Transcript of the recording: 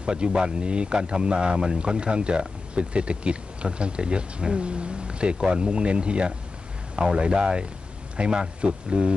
ปัจจุบันนี้การทำนามันค่อนข้างจะเป็นเศรษฐกิจค่อนข้างจะเยอะนะเกษตรกรมุ่งเน้นที่จะ เอารายได้ให้มากที่สุดหรือ